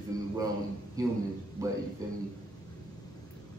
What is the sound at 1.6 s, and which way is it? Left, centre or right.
Speech, centre.